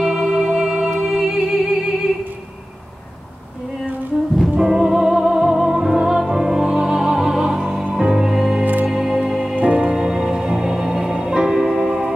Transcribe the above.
In the form of a